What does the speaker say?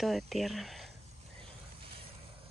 De tierra.